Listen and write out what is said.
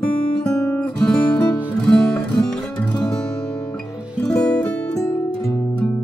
(no speech)